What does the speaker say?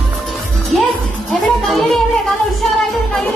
Yes, എവിടെ കയ്യടി? എവിടെ? നല്ല ഉഷാറായിട്ട് ഒരു കയ്യടി.